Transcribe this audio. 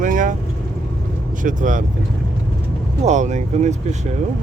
Четвертий. Плавненько, не спіши.